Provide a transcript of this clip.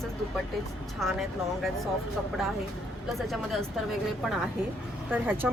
दुपट्टे छान आहेत, लॉंग आहेत, सॉफ्ट कपडा आहे, प्लस याच्यामध्ये अस्तर वगैरे पण आहे. तर ह्याच्या.